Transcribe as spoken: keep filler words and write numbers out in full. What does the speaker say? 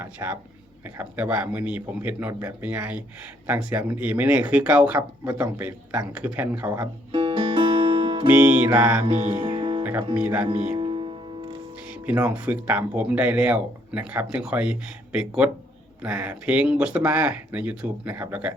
Sharp นะครับ แต่ว่ามื้อนี้ผมเฮ็ดโน้ตแบบง่ายๆตั้งเสียงเป็น A minor คือเก่าครับบ่ต้องไปตั้งคือแผ่นเขาครับ มีลามีนะครับ มีลามี พี่น้องฝึกตามผมได้แล้วนะครับจึงค่อยไปกด เพลงบุษบาใน YouTube นะครับ แล้วก็